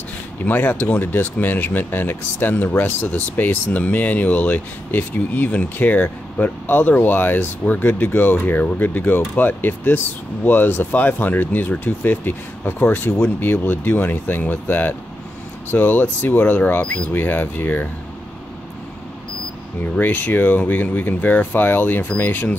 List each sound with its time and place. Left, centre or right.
0.5 s speech: left
19.8 s speech: left